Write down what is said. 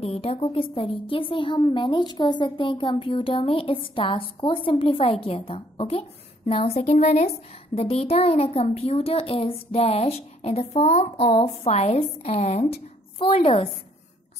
Data को किस तरीके से हम मैनेज कर सकते हैं कंप्यूटर में, इस टास्क को सिंप्लीफाई किया था। Okay, now second one is the data in a computer is dash in the form of files and folders.